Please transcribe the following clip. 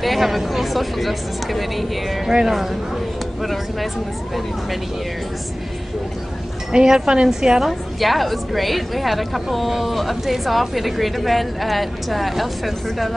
They have a cool social justice committee here. Right on. Been organizing this event for many years. And you had fun in Seattle? Yeah, it was great. We had a couple of days off. We had a great event at El Centro de